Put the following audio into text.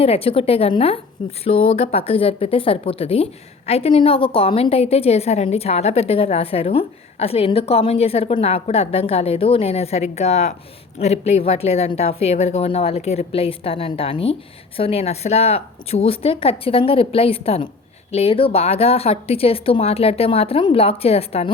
రెచ్చగొట్టే కన్నా స్లోగా పక్కకు జరిపితే సరిపోతుంది. అయితే నిన్న ఒక కామెంట్ అయితే చేశారండి, చాలా పెద్దగా రాశారు. అసలు ఎందుకు కామెంట్ చేశారు కూడా నాకు కూడా అర్థం కాలేదు. నేను సరిగ్గా రిప్లై ఇవ్వట్లేదంట, ఫేవర్గా ఉన్న వాళ్ళకి రిప్లై ఇస్తానంట అని. సో నేను అసలు చూస్తే ఖచ్చితంగా రిప్లై ఇస్తాను, లేదు బాగా హర్ట్ చేస్తూ మాట్లాడితే మాత్రం బ్లాక్ చేస్తాను.